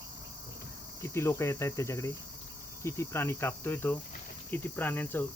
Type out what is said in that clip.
किती लोक येत आहेत त्याच्याकडे, किती प्राणी कापतोय तो, किती प्राण्यांचं.